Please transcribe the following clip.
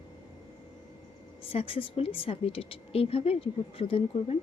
Successfully submitted. এইভাবে report প্রদান করবেন।